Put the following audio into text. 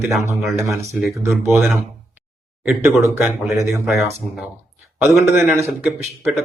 അംഗങ്ങളുടെ മനസ്സിലേക്ക് ദുർബോധനം ഇട്ടുകൊടുക്കാൻ വളരെയധികം പ്രയാസമുണ്ടാവും. അതുകൊണ്ട് തന്നെയാണ് ശപിക്കപ്പെട്ട.